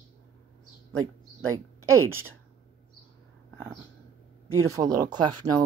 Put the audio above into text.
Like aged. Beautiful little cleft nose.